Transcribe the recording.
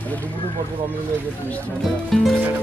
দুপুরের পর।